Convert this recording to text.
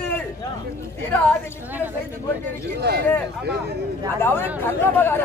தீராது நித்திரை செய்து கொண்டிருக்கின்றீரே. அதாவது கர்ண.